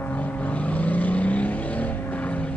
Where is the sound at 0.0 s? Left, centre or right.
Left.